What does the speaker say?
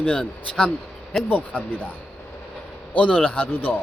참 행복합니다. 오늘 하루도.